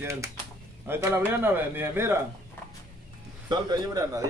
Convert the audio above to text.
Ahí está la Briana, ve, mira, mira. Salga ahí, Briana.